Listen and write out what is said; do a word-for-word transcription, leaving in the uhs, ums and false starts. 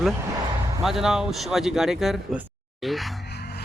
माझं नाव शिवाजी गाडेकर.